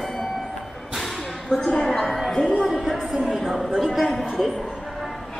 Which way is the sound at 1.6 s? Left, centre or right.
Centre.